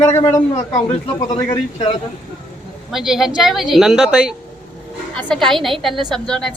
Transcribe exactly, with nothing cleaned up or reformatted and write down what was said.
का मॅडम काँग्रेसला पदाधिकारी शहराचा? म्हणजे ह्यांच्याऐवजी? नंदाताई. असं काही नाही, त्यांना समजवण्याचं.